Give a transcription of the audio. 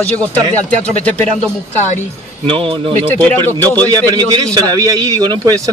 Llego tarde al teatro, me está esperando Muscari. No, no podía permitir eso, la vi ahí, digo, no puede ser.